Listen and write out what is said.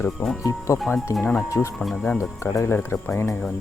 இருக்கும். இப்போ பார்த்தீங்கன்னா நான் சூஸ் பண்ணது அந்த கடையில் இருக்கிற பையனை வந்து.